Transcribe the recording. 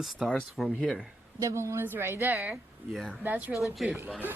Stars from here. The moon is right there. Yeah. That's really pretty.